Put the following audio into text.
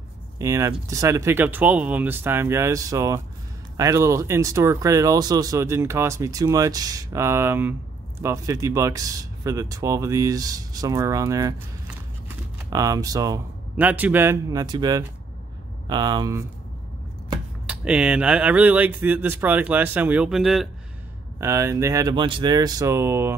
And I decided to pick up 12 of them this time, guys. So I had a little in-store credit also, so it didn't cost me too much. About 50 bucks for the 12 of these, somewhere around there. So not too bad, not too bad. And I really liked this product last time we opened it, and they had a bunch there, so